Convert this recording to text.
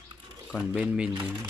Còn bên mình thì.